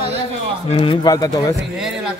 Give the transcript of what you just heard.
Falta todo eso.